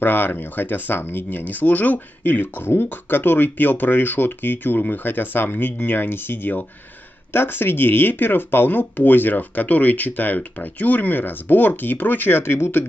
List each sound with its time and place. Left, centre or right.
0.0 s speech: left